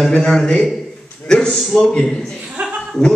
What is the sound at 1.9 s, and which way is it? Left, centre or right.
Speech, centre.